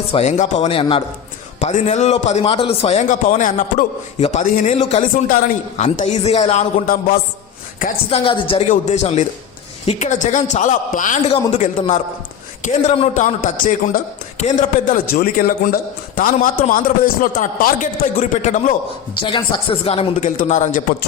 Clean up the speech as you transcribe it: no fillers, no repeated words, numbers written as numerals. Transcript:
స్వయంగా పవనే అన్నాడు. 10 నెలల్లో 10 మాటలు స్వయంగా పవనే అన్నప్పుడు ఇక 15 ఏళ్ళు కలిసి ఉంటారని అంత ఈజీగా ఎలా అనుకుంటాం బాస్? ఖచ్చితంగా అది జరిగే ఉద్దేశం లేదు. ఇక్కడ జగన్ చాలా ప్లాన్డ్గా ముందుకు వెళ్తున్నారు. కేంద్రంను తాను టచ్ చేయకుండా, కేంద్ర పెద్దల జోలికి వెళ్లకుండా, తాను మాత్రం ఆంధ్రప్రదేశ్లో తన టార్గెట్పై గురి పెట్టడంలో జగన్ సక్సెస్గానే ముందుకెళ్తున్నారని చెప్పొచ్చు.